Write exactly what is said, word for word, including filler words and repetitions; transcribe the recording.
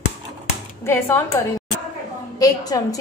Gas on કરીને એક ચમચી.